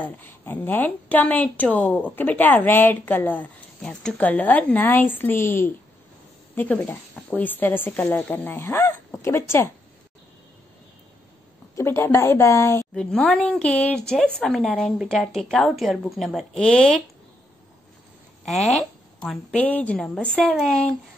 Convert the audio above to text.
And then tomato. Okay beta, red color. You have to color nicely. देखो बेटा, आपको इस तरह से कलर करना है। हाँ, ओके बच्चा, ओके बेटा, bye bye. Good morning kids, जय स्वामीनारायण बेटा। Take out your book number 8 and on page number 7.